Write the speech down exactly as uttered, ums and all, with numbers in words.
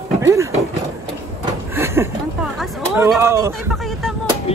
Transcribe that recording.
Ayun. Ang taas. Oh, Wow. Dapat dito ipakita mo.